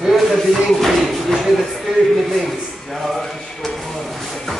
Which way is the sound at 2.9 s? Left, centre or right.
Centre.